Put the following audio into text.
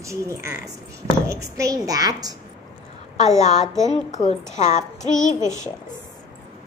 Genie asked. He explained that Aladdin could have three wishes.